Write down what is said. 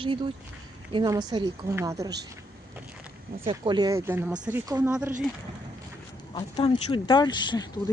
Йдуть і на Масаріково набережі. Оця колія йде на Масаріково набережі, а там чуть далі, туди.